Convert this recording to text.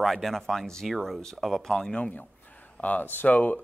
Identifying zeros of a polynomial. So